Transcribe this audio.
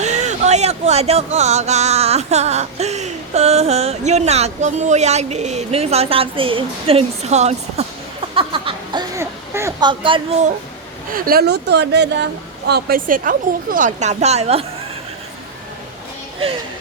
โอ้ย อยากหัวเจ้าของอ่ะ เออ อยู่หน้ากว่าหมู่อย่างดี หนึ่ง สอง สาม สี่ หนึ่ง สอง สาม ออกก่อนหมู่ แล้วรู้ตัวด้วยนะ ออกไปเสร็จ เอ้า หมู่คือออกตามท้ายวะ